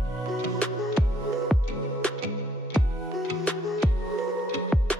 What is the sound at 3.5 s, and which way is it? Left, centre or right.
Music, centre.